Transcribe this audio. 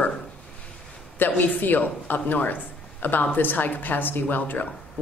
That we feel up north about this high capacity well drill.